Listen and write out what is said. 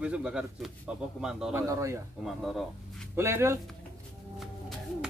Besok bakar apa Kumantoro. Kumantoro ya. Kumantoro. Boleh, Rul?